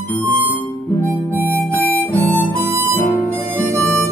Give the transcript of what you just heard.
(no speech)